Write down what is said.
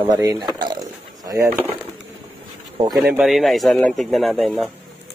Barina. So, ayan. Okay na yung barina. Isa lang tignan natin, no?